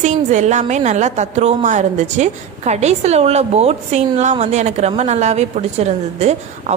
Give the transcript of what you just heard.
Scenes எல்லாமே நல்லா தத்ரூபமாக இருந்துச்சு. கடைசியில் உள்ள போட் சீன்லாம் வந்து எனக்கு ரொம்ப நல்லாவே பிடிச்சிருந்தது.